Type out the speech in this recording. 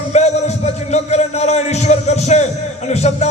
2 વર્ષ પછી ન કરે, નારાયણ ઈશ્વર કરશે. અને સત્તા.